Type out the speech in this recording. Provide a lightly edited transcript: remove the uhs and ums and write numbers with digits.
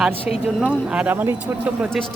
আর সেই জন্য আর আমার এই ছোট্ট প্রচেষ্টা।